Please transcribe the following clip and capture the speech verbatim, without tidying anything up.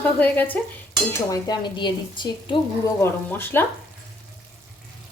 হয়ে গেছে। এই সময়তে আমি দিয়ে দিচ্ছি একটু গুঁড়ো গরম মশলা।